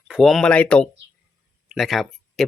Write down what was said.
พวงมาลัยตก นะครับ